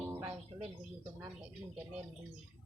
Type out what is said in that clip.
ไปก็เล่นกันอยู่ตรงนั้นแหละ ยิ่งแต่แน่นดี